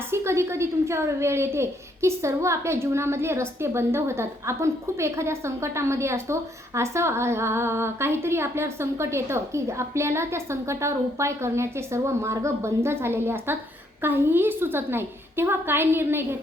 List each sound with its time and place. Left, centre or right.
0.1 s a woman's voice: right